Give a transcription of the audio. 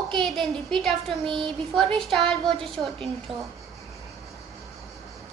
Okay, then repeat after me. Before we start, watch a short intro.